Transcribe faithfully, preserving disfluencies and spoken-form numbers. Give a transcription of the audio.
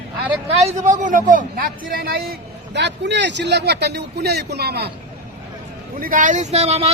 अरे काहीच बघू नको, नागचिऱ्या नाही, दात कुणी आहे शिल्लक वाटत कुणी आहे इकून मामा, कुणी गायलीच नाही मामा.